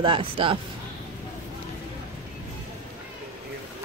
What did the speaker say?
That stuff.